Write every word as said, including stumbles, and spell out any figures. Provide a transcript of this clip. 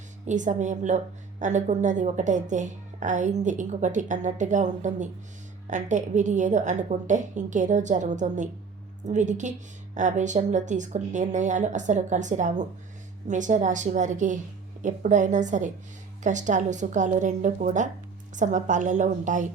ఈ సమయంలో అనుకున్నది ఒకటైతే అయింది ఇంకొకటి అన్నట్టుగా ఉంటుంది. అంటే వీరు ఏదో అనుకుంటే ఇంకేదో జరుగుతుంది. వీరికి ఆవేశంలో తీసుకునే నిర్ణయాలు అసలు కలిసి రావు. మేషరాశి వారికి ఎప్పుడైనా సరే కష్టాలు సుఖాలు రెండు కూడా సమపాలలో ఉంటాయి.